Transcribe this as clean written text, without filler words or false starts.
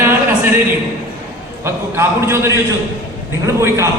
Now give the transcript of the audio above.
ഒരാൾ കസേരയിരിക്കും. അപ്പൊ കാക്കൂടി ചോദ്യം ചോദിച്ചു, നിങ്ങൾ പോയി.